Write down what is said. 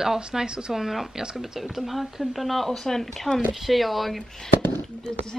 Asnice att sova med dem. Jag ska byta ut de här kuddarna och sen kanske jag byter.